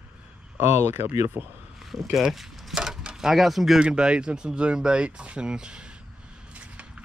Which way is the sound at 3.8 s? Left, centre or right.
Right.